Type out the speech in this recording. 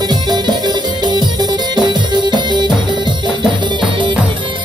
(no speech)